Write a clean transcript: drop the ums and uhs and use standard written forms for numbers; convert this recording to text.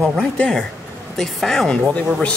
Well, right there, what they found while they were